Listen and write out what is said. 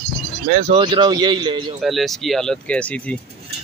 मैं सोच रहा हूँ यही ले जाऊँ। पहले इसकी हालत कैसी थी।